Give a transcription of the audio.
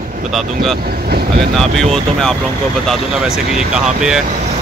बता दूंगा, अगर ना भी हो तो मैं आप लोगों को बता दूंगा वैसे कि ये कहाँ पे है।